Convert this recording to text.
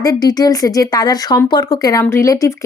তাদের ডিটেলসে যে তাদের সম্পর্ক কেরাম, রিলেটিভ।